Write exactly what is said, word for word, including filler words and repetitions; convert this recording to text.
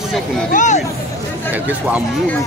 Pour nous détruire. Quel que soit moun.